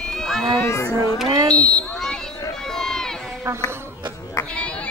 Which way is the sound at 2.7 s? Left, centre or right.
Centre.